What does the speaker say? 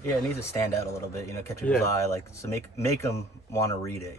Yeah, it needs to stand out a little bit, you know, catch people's eye, like, so make them want to read it.